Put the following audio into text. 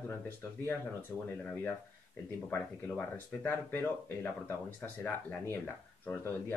Durante estos días, la Nochebuena y la Navidad, el tiempo parece que lo va a respetar, pero la protagonista será la niebla, sobre todo el día.